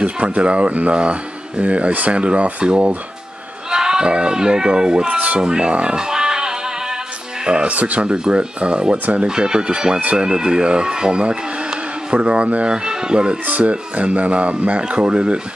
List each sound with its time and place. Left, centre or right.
0.0 s speech: right
5.0 s speech: right
5.4 s music: right
7.4 s speech: right
8.1 s speech: right
8.9 s speech: right
9.3 s speech: centre
12.6 s speech: right
13.5 s speech: right